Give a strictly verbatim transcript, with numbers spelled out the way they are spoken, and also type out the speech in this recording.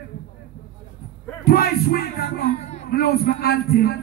Twice week ago, I lose my auntie.